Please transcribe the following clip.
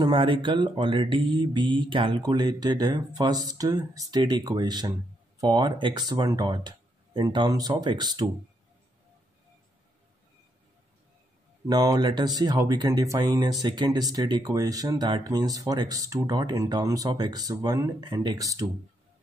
Numerical already be calculated first state equation for x1 dot in terms of x2. Now let us see how we can define a second state equation, that means for x2 dot in terms of x1 and x2.